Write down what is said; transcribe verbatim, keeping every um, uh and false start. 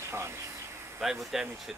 Harness. They will damage the